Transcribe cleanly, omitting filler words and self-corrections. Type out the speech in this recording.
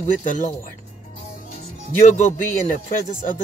With the Lord. You'll go be in the presence of the